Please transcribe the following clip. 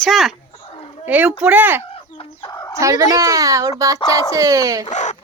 আচ্ছা, এই উপরে ছাড়বে না, ওর বাচ্চা আছে।